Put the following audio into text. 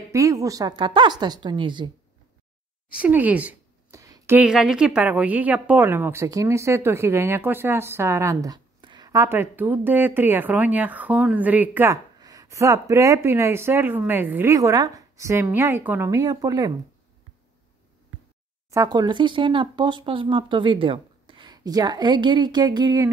Επείγουσα κατάσταση, τονίζει. Συνεχίζει. Και η γαλλική παραγωγή για πόλεμο ξεκίνησε το 1940. Απαιτούνται 3 χρόνια χονδρικά. Θα πρέπει να εισέλθουμε γρήγορα σε μια οικονομία πολέμου. Θα ακολουθήσει ένα απόσπασμα από το βίντεο. Για έγκαιρη και έγκυρη.